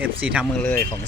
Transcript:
FC ทางเมืองเลยของ